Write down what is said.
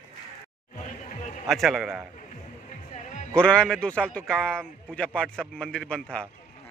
अच्छा लग रहा है। कोरोना में 2 साल तो काम पूजा पाठ सब मंदिर बंद था।